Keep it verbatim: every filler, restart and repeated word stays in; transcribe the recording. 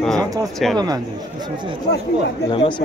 آه. Transport ما عندوش. لا ما.